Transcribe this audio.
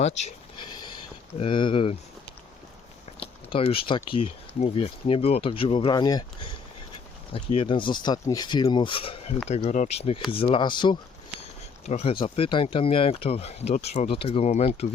To już taki, mówię, nie było to grzybobranie. Taki jeden z ostatnich filmów tegorocznych z lasu. Trochę zapytań tam miałem, kto dotrwał do tego momentu.